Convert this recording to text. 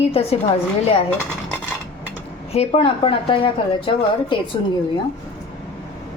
तसे भाजलेले आहेत. हे पण आपण आता ह्या कलाच्यावर टेचून घेऊया.